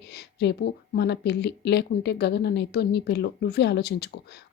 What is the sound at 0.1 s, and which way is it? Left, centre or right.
A woman's voice, left.